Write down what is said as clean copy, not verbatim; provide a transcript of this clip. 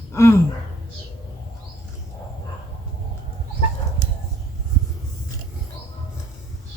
อืม